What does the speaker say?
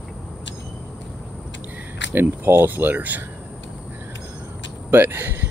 In Paul's letters. But